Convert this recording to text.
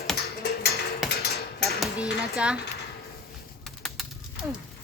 จับดีๆนะจ๊ะ